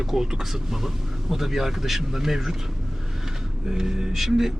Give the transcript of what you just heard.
Koltuk ısıtmalı. O da bir arkadaşımda mevcut. Şimdi.